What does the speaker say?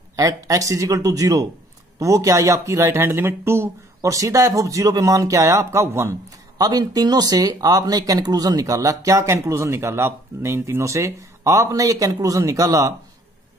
At x is equal to 0, तो वो क्या आई आपकी right hand limit 2, और सीधा F of 0 पे मान क्या आया आपका 1। अब इन तीनों से आपने कंक्लूजन निकाला। क्या कंक्लूजन निकाला आपने इन तीनों से? आपने ये कंक्लूजन निकाला।